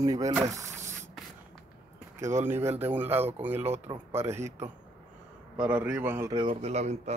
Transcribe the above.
Niveles, quedó el nivel de un lado con el otro, parejito, para arriba alrededor de la ventana.